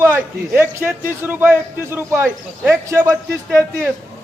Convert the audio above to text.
130 रुपये, 31 रुपये, 132, 33.